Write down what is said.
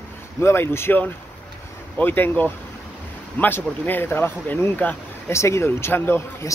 Nueva ilusión. Hoy tengo más oportunidades de trabajo que nunca. He seguido luchando.